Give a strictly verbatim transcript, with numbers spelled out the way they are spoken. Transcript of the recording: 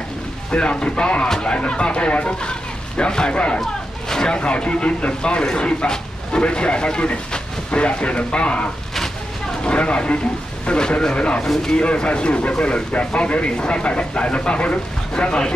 这人一包啊，来两百块啊，两百块来，香烤鸡丁两包的四百，有要吃的较紧的，这样给两包啊，香烤鸡丁，这个真的很好吃，一二三四五个客人，两包给你三百块，来两百块的香烤鸡。